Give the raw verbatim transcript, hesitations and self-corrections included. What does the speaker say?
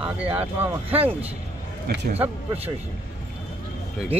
आगे आत्मा में हैंग अच्छा। सब कुछ। ठीक।